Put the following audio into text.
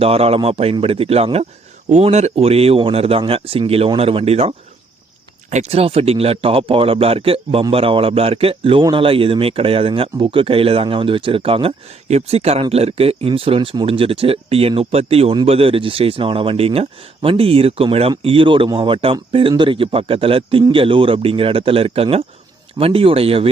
தாராளமாக பயன்படுத்திக்கலாங்க. ஓனர் ஒரே ஓனர் தாங்க, சிங்கிள் ஓனர் வண்டி தான். எக்ஸ்ட்ரா ஃபிட்டிங்கில் டாப் அவைலபிளாக இருக்குது, பம்பர் அவைலபிளாக இருக்குது. லோனெல்லாம் எதுவுமே கிடையாதுங்க. புக்கு கையில் தாங்க வந்து வச்சுருக்காங்க. எஃப்சி கரண்ட்டில் இருக்குது, இன்சூரன்ஸ் முடிஞ்சிருச்சு. TN 39 registration ஆன வண்டிங்க. வண்டி இருக்கும் இடம் ஈரோடு மாவட்டம் பெருந்துறைக்கு பக்கத்தில் திங்களூர் அப்படிங்கிற இடத்துல இருக்காங்க. வண்டியுடைய